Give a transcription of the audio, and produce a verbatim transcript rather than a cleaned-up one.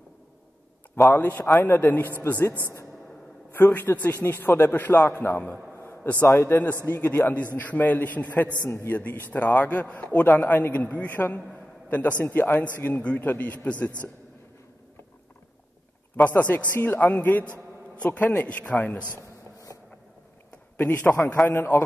Wahrlich, einer, der nichts besitzt, fürchtet sich nicht vor der Beschlagnahme, es sei denn, es liege dir an diesen schmählichen Fetzen hier, die ich trage, oder an einigen Büchern, denn das sind die einzigen Güter, die ich besitze. Was das Exil angeht, so kenne ich keines. Bin ich doch an keinen Ort